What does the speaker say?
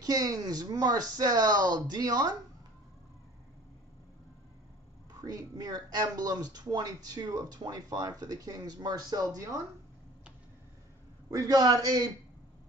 Kings, Marcel Dionne. Premier Emblems, 22 of 25 for the Kings, Marcel Dionne. We've got a